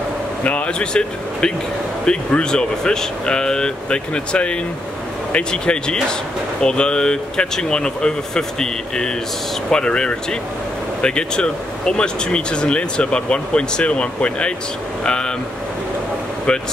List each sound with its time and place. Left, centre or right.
0.4 s speech: left